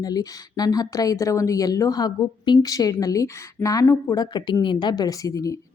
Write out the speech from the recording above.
ನನ್ನ ಹತ್ರ ಇದರ ಒಂದು ಯೆಲ್ಲೋ ಹಾಗೂ ಪಿಂಕ್ ಶೇಡ್ನಲ್ಲಿ ನಾನು ಕೂಡ ಕಟಿಂಗ್ನಿಂದ ಬೆಳೆಸಿದ್ದೀನಿ.